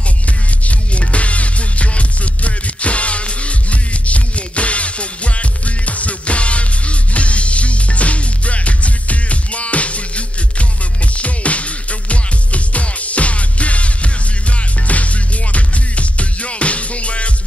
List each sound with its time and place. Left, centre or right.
0.7 s music: left